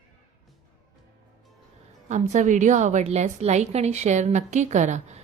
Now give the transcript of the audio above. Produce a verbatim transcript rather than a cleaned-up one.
आमचा व्हिडिओ आवडल्यास लाईक आणि शेअर नक्की करा.